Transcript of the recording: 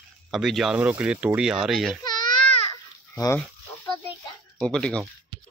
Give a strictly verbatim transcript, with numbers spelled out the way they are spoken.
अभी जानवरों के लिए तूड़ी आ रही है। हाँ, ऊपर दिखाऊं।